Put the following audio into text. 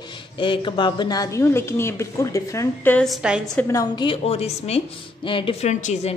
कबाब बना रही हूँ, लेकिन ये बिल्कुल डिफरेंट स्टाइल से बनाऊंगी और इसमें डिफरेंट चीज़ें।